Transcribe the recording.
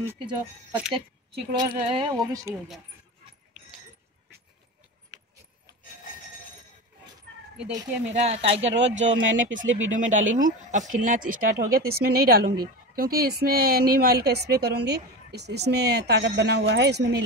उनकी जो पत्ते चिकड़ रहे हैं वो भी सही हो जाए। ये देखिए मेरा टाइगर रोज जो मैंने पिछले वीडियो में डाली हूँ, अब खिलना स्टार्ट हो गया, तो इसमें नहीं डालूंगी क्योंकि इसमें नीम ऑयल का स्प्रे करूँगी। इसमें ताकत बना हुआ है, इसमें नहीं।